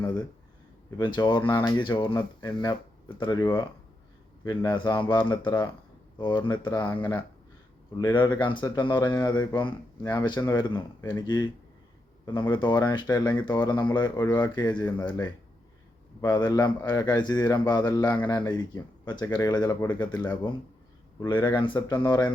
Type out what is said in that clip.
ഇപ്പം ചോറിനാണെങ്കിൽ ചോറിന് ഇന്ന ഇത്ര രൂപ, പിന്നെ സാമ്പാറിനിത്ര, തോരനിത്ര, അങ്ങനെ. പുള്ളിയുടെ ഒരു കൺസെപ്റ്റെന്ന് പറഞ്ഞത് ഇപ്പം ഞാൻ വിശന്ന് വരുന്നു, എനിക്ക് ഇപ്പം നമുക്ക് തോരൻ ഇഷ്ടമില്ലെങ്കിൽ തോരൻ നമ്മൾ ഒഴിവാക്കുകയാണ് ചെയ്യുന്നത് അല്ലേ. അപ്പം അതെല്ലാം കഴിച്ച് തീരുമ്പോൾ അതെല്ലാം അങ്ങനെ തന്നെ ഇരിക്കും. പച്ചക്കറികൾ ചിലപ്പോൾ എടുക്കത്തില്ല. അപ്പം പുള്ളിയുടെ കൺസെപ്റ്റെന്ന് പറയുന്നത്.